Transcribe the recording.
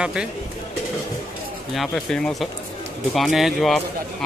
यहाँ पे फेमस दुकानें हैं जो आप।